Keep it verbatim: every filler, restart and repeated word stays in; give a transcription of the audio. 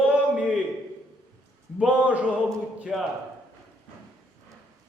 Домі Божого буття.